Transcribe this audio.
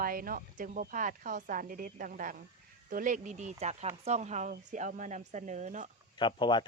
เนาะจึงบ่พลาดข่าวสารเด็ดๆดัง ๆ ตัวเลขดีๆ จากทางช่องเฮาสิเอามานำเสนอเนาะ ครับเพราะว่า